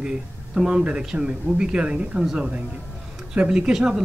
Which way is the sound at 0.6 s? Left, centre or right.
Centre.